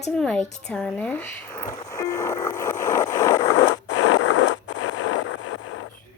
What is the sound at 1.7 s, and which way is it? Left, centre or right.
Music, centre.